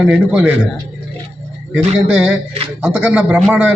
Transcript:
ఎన్నుకోలేదు. ఎందుకంటే అంతకన్నా బ్రహ్మాండమైన.